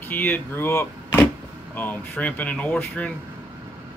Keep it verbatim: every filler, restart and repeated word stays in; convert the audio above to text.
Kid, grew up um, shrimping and oystering.